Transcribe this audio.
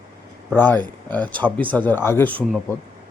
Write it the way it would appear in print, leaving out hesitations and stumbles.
প্রায় 26,000 আগের শূন্যপদ।